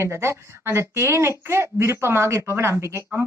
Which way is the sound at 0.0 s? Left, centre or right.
Right.